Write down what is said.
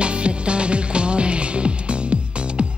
Fretta del cuore.